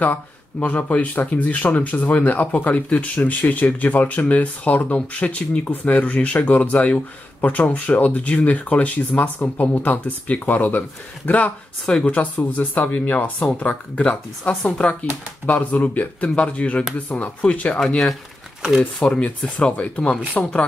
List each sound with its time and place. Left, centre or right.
0.0 s speech: left
17.7 s speech: centre